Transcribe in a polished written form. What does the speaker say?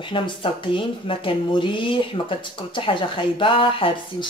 وحنا مستلقيين في مكان مريح، ما كنتفكروا حتى حاجة خايبة، حابسين.